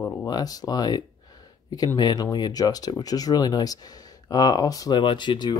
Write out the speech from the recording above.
little less light. You can manually adjust it, which is really nice. Also, they let you do